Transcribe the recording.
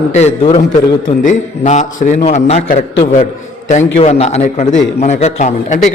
అంటే దూరం పెరుగుతుంది. నా శ్రీను అన్న correct word, thank you అన్న అనేటువంటిది మన యొక్క కామెంట్. అంటే.